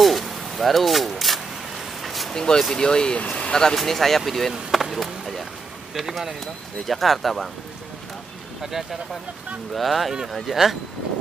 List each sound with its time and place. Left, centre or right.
0.0 s a sound: centre
2.0 s vehicle: centre
2.3 s speech: centre
3.2 s speech: left
3.7 s speech: centre
8.6 s speech: centre